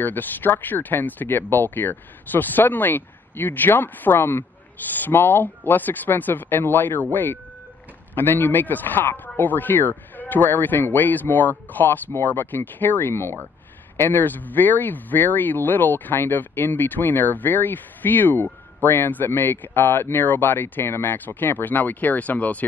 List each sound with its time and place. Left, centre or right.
0.0 s speech: left